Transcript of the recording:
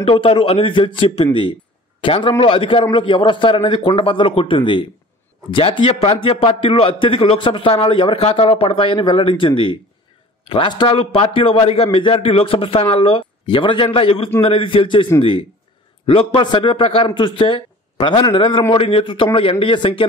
అవుతారు అనేది తేల్చి చెప్పింది. కేంద్రంలో అధికారంలోకి ఎవరొస్తారనేది కుండబద్దలు కొట్టింది. జాతీయ ప్రాంతీయ పార్టీల్లో అత్యధిక లోక్సభ స్థానాలు ఎవరి ఖాతాలో పడతాయని వెల్లడించింది. రాష్ట్రాలు పార్టీల వారీగా మెజారిటీ లోక్సభ స్థానాల్లో ఎవరి జెండా ఎగురుతుందనేది తేల్చేసింది. లోక్పాల్ సర్వే ప్రకారం చూస్తే ప్రధాని నరేంద్ర మోడీ నేతృత్వంలో ఎన్డీఏ సంఖ్య.